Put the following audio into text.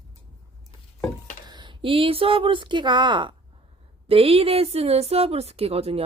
이 스와브로스키가 네일에 쓰는 스와브로스키거든요.